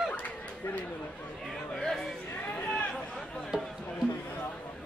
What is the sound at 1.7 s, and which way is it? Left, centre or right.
Chatter, centre.